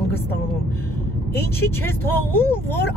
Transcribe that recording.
հանգստանում։ Ինչի չես թողում, որ